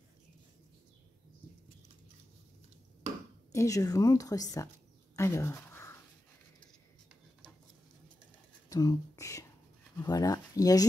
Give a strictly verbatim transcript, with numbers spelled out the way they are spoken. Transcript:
Et je vous montre ça. Alors, donc, voilà. Il y a juste